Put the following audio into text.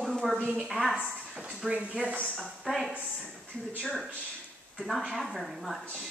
Who were being asked to bring gifts of thanks to the church did not have very much.